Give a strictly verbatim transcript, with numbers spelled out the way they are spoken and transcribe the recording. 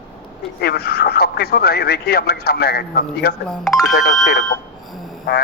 এই সবকিছু রেখেই আপনাকে সামনে আগাইতে হবে, ঠিক আছে? বিষয়টা হচ্ছে এরকম।